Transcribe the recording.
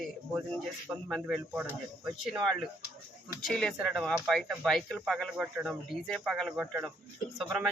భోజనం చేసి కొంతమంది వెళ్ళిపోవడం జరిగింది. వచ్చిన వాళ్ళు కుర్చీలు వేసరడం, ఆ బయట బైకులు పగలగొట్టడం, డీజే పగలగొట్టడం, సుబ్రహ్మణ్యం.